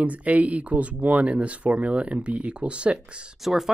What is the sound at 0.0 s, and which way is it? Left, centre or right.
Speech, right.